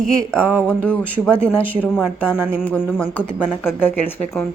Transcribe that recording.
ಹೀಗೆ ಒಂದು ಶುಭ ದಿನ ಶುರು ಮಾಡ್ತಾ ನಾನು ನಿಮಗೊಂದು ಮಂಕುತಿಮ್ಮನ ಕಗ್ಗ ಕೇಳಿಸ್ಬೇಕು ಅಂತ.